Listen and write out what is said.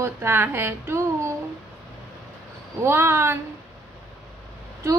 होता है 2 1 2।